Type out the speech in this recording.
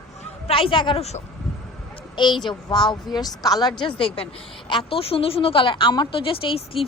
Price 1100। এই যে wow viewers, colour just দেখবেন, এত সুন্দর সুন্দর কালার। আমার তো জাস্ট এই স্লিভ।